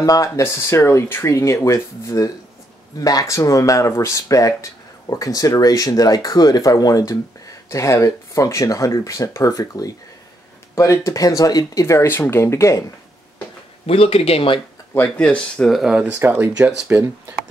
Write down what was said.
Not necessarily treating it with the maximum amount of respect or consideration that I could if I wanted to have it function 100% perfectly. But it depends on, it varies from game to game. We look at a game like this, the Gottlieb Jetspin.